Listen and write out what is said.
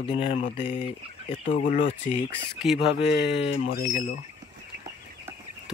দিনের মধ্যে এতগুলো চিক্স কিভাবে মরে গেল?